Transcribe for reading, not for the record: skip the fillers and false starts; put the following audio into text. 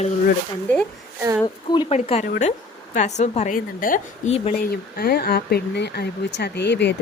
ആളുകളോട്, തന്റെ കൂലിപ്പണിക്കാരോട് വാസവൻ പറയുന്നുണ്ട്, ഈ ഇവളെയും ആ പെണ്ണ് അനുഭവിച്ച അതേ വേദന.